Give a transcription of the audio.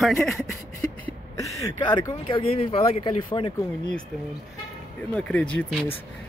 Cara, como que alguém vem falar que a Califórnia é comunista, mano? Eu não acredito nisso.